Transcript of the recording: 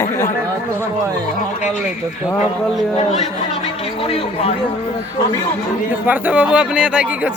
পার্থবাবু, আপনি এটা কি করছেন?